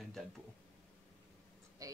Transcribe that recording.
And Deadpool.